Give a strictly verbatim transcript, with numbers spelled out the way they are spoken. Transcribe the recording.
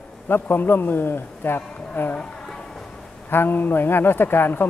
รับความร่วมมือจาก ทางหน่วยงานราชการเข้า